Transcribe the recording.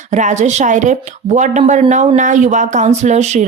Rajesh Ayre, ward number 9ના Yuva councillor Shri.